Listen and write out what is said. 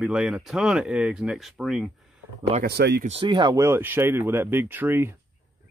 Be laying a ton of eggs next spring. But like I say, you can see how well it's shaded with that big tree.